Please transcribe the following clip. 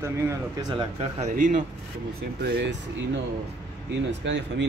También a lo que es a la caja del Hino, como siempre es Hino Scania, familia.